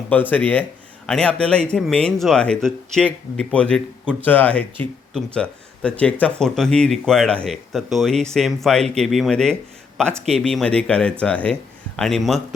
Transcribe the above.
Compulsory आहे. आणि आपल्याला इथे मेन जो आहे तो चेक डिपॉझिट कुठचं आहे चेक तुमचं, तर चेकचा फोटोही रिक्वायर्ड आहे. तर तोही सेम फाईल केबीमध्ये 5 केबीमध्ये करायचा आहे आणि मग.